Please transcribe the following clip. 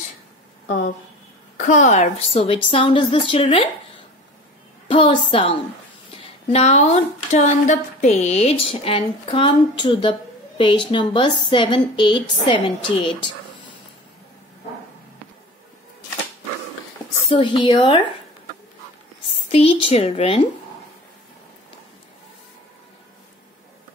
A curve. So which sound is this, children? P sound. Now turn the page and come to the page number 7878. So here, see children.